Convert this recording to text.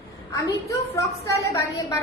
আমি একটু ফ্রক স্টাইলে বানিয়ে।